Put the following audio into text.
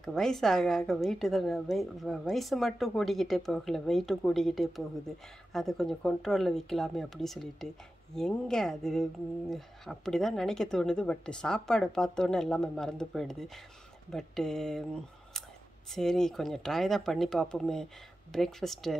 வயசு ஆக ஆக வெயிட்டு தான், வயசு மட்டும் கூடிக்கிட்டே போகலை, வெயிட்டும் கூடிக்கிட்டே போகுது. அதை கொஞ்சம் கண்ட்ரோலில் வைக்கலாமே அப்படின்னு சொல்லிட்டு எங்கே அது அப்படி தான் நினைக்க தோணுது. பட்டு சாப்பாடை பார்த்தோன்னே எல்லாமே மறந்து போயிடுது. பட்டு சரி, கொஞ்சம் ட்ரை தான் பண்ணி பார்ப்போமே. பிரேக்ஃபாஸ்ட்டு.